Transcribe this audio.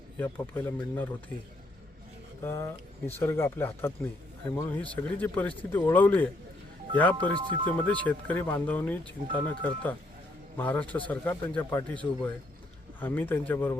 या पपईला मिळणार होती. आता निसर्ग आपल्या हातात नाही आणि म्हणून ही सगळी जी परिस्थिती ओढवली आहे, या परिस्थितीमध्ये शेतकरी बांधवांनी चिंता न करता महाराष्ट्र सरकार त्यांच्या पाठीशी उभं आहे, आम्ही त्यांच्याबरोबर.